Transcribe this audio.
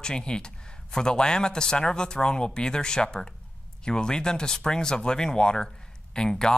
Heat. For the Lamb at the center of the throne will be their shepherd. He will lead them to springs of living water, and God